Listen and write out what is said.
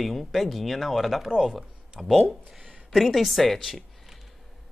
Um peguinha na hora da prova, tá bom? 37.